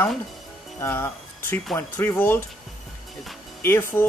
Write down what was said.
3.3 volt, A4.